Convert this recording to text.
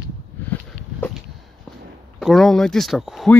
Go round like this, look.